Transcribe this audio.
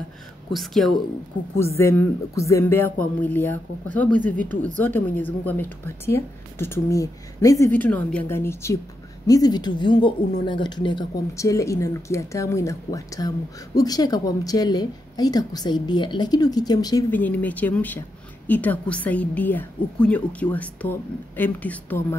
Kusikia kuzembea kwa mwili yako, kwa sababu hizi vitu zote Mwenyezi Mungu ametupatia tutumie. Na hizi vitu nawambianga ni cheap. Ni hizi vitu viungo unaonanga tunaweka kwa mchele inanukia tamu, inakuwa tamu. Ukishaweka kwa mchele haitakusaidia, lakini ukichemsha hivi venye nimechemsha itakusaidia ukunywe ukiwa empty stomach.